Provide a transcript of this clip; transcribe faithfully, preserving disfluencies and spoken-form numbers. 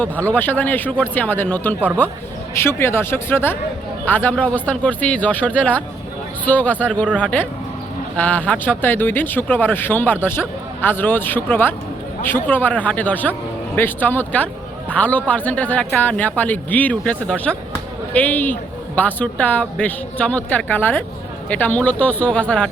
ভালোবাসা জানিয়ে শুরু করছি আমাদের নতুন পর্ব। সুপ্রিয় দর্শক শ্রোতা, আজ আমরা অবস্থান করছি যশোর জেলার চৌগাছার গরুর হাটে। আহ, হাট সপ্তাহে দুই দিন, শুক্রবার ও সোমবার। দর্শক, আজ রোজ শুক্রবার, শুক্রবারের হাটে দর্শক বেশ চমৎকার ভালো পার্সেন্টেজের একটা নেপালি গির উঠেছে। দর্শক, এই বাছুরটা বেশ চমৎকার কালারের, এটা মূলত চৌগাছার হাট।